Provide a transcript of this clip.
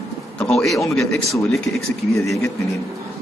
طب هو إيه omega X وال X الكبيرة دي هي جت منين؟